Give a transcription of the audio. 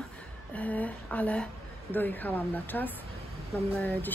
Ale dojechałam na czas. Mam